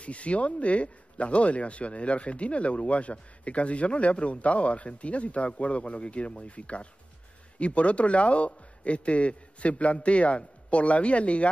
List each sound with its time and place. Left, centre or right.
0.0 s speech: left